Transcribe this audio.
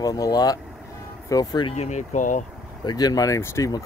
On the lot, feel free to give me a call. Again, my name's Steve McCall.